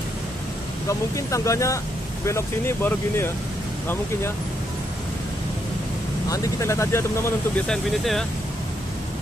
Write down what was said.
Nggak mungkin tangganya belok sini baru gini ya. Nggak mungkin ya. Nanti kita lihat aja teman-teman untuk desain finishnya ya.